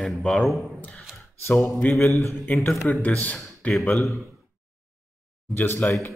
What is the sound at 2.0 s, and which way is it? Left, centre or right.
Speech, left.